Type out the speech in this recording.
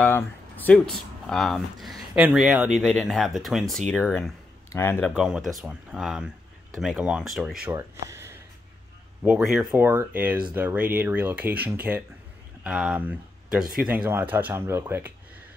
Suits. In reality, they didn't have the twin seater, and I ended up going with this one, to make a long story short. What we're here for is the radiator relocation kit. There's a few things I want to touch on real quick.